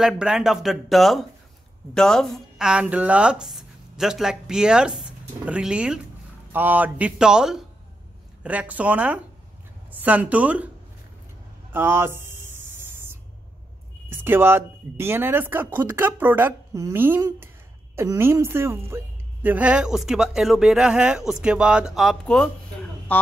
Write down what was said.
Brand of the Dove and Lux, just like Pears, Relil, Dettol, Rexona, Santoor, इसके बाद DNRS का खुद का प्रोडक्ट नीम से है, उसके बाद एलोवेरा है, उसके बाद आपको।